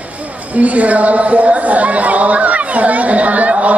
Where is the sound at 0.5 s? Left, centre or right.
Right.